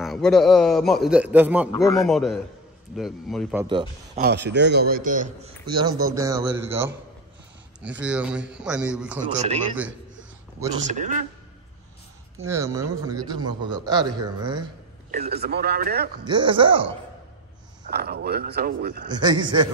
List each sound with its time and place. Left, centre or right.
0.0 s a man's voice: centre
4.1 s a man's voice: right; by 9.2 s centre
9.2 s a man's voice: right
10.9 s a man's voice: right
12.4 s a man's voice: centre; by 16.1 s right
16.3 s a man's voice: centre
17.8 s a man's voice: right
19.0 s a man's voice: centre